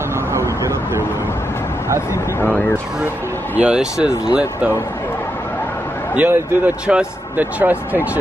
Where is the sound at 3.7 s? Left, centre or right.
Centre.